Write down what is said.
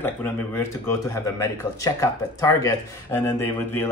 Like, wouldn't it be weird to go to have a medical checkup at Target and then they would be